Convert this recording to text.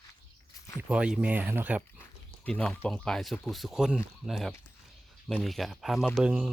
อีพ่ออีแม่เนาะครับ พี่น้องปองปายสุผู้สุคนนะครับ มื้อนี้ก็พามาเบิ่ง